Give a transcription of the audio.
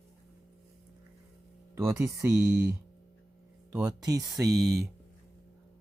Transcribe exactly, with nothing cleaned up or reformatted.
ตัวที่สี่ ตัวที่สี่